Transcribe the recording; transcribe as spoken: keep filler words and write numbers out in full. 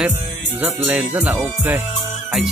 Rất lên rất là ok. Anh.